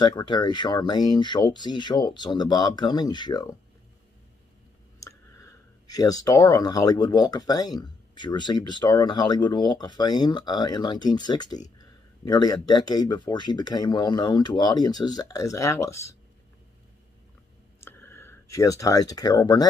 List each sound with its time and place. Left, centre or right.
0.0 s speech: centre
5.0 s speech: centre
11.8 s a sound: centre
12.6 s speech: centre
17.7 s clicking: centre